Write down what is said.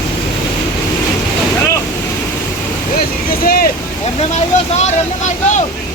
এমনি মাইরো স্যার, এমনি মাইরো।